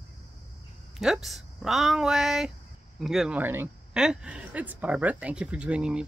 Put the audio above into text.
Oops, wrong way. Good morning. It's Barbara. Thank you for joining me.